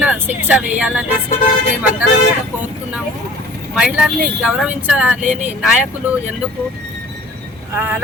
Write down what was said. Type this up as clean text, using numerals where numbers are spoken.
శిక్ష వేయాలనేసి మేమందరం కూడా కోరుతున్నాము. మహిళల్ని గౌరవించలేని నాయకులు ఎందుకు?